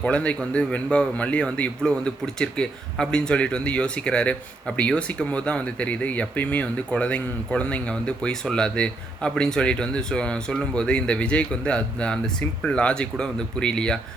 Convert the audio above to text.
குழந்தைக்கு வந்து வெண்பா மல்லியை வந்து இவ்வளோ வந்து பிடிச்சிருக்கு அப்படின்னு சொல்லிட்டு வந்து யோசிக்கிறாரு. அப்படி யோசிக்கும் போது தான் வந்து தெரியுது, எப்பயுமே வந்து குழந்தைங்க வந்து பொய் சொல்லாது அப்படின்னு சொல்லிட்டு வந்து சொல்லும்போது இந்த விஜய்க்கு வந்து அந்த சிம்பிள் லாஜிக் கூட வந்து புரியலையா.